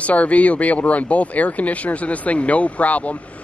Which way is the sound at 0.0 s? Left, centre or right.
Left.